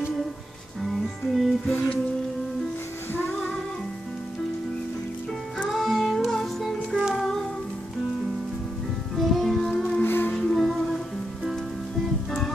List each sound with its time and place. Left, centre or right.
0.8 s music: centre
1.7 s music: left
3.1 s female singing: left
5.7 s music: centre
9.1 s music: centre
10.0 s music: left
10.3 s music: centre